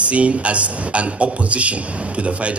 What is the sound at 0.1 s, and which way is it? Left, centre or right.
Speech, right.